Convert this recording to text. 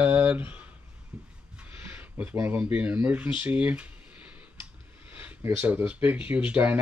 With one of them being an emergency. Like I said, with this big, huge dinette.